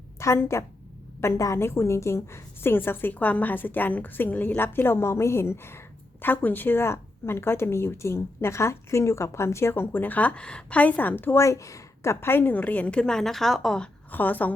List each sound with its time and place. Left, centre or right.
0.2 s a woman's voice: left
11.3 s a woman's voice: left; by 13.9 s centre
14.1 s a woman's voice: left